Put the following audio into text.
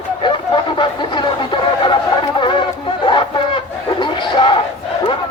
এই প্রতিবাদ মিছিলের ভিতরে যারা পরিবহন, অটো, রিক্সা।